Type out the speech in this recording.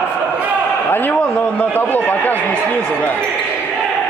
Они вон на табло показаны снизу, да.